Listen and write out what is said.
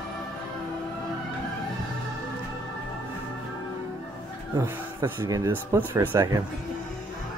Oh, I thought she was going to do the splits for a second.